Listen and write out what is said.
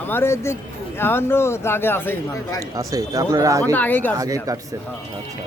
আমার এদিক এখনো জাগে আছে মানুষ। আছে। তা আপনারা আগে আমরা আগেই কাটছিলাম। আগেই কাটছেন। আচ্ছা।